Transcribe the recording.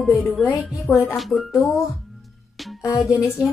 By the way, kulit aku tuh jenisnya